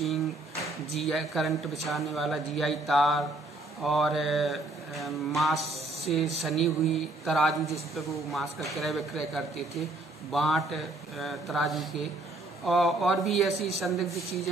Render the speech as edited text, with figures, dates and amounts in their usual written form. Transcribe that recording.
सींग, GI current बिछाने वाला GI तार और मांस से सनी हुई तराजू जिस पर वो मांस का क्रय विक्रय करते थे, बाट तराजू के और भी ऐसी संदिग्ध चीज़ें।